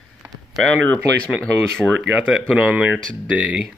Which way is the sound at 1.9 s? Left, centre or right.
Centre.